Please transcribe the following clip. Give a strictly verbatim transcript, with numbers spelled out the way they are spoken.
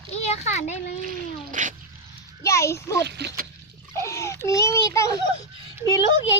นี่ค่ะได้แล้ว ใหญ่สุด มีมีตั้ง มีลูกให